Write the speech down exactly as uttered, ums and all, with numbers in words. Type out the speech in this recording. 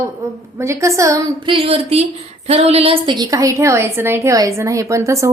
म्हणजे कसं फ्रीजवरती ठरवलेलं असतं की काही ठेवायचं नाही, ठेवायचं नाही, पण तसं.